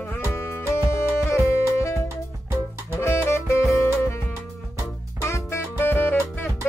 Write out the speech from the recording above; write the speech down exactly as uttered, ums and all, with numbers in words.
(no speech)